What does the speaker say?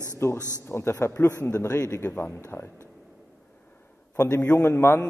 Durst und der verblüffenden Redegewandtheit. Von dem jungen Mann,